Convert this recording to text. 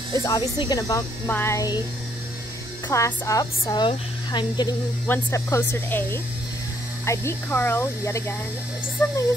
It's obviously gonna bump my class up, so I'm getting one step closer to A. I beat Carl yet again, which is amazing.